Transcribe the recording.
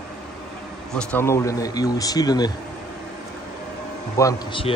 Восстановлены и усилены. Банки все.